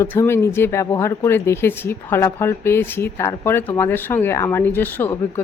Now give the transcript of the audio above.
প্রথমে নিজে ব্যবহার করে দেখেছি, ফলাফল পেয়েছি, তারপরে তোমাদের সঙ্গে আমার নিজস্ব অভিজ্ঞতা।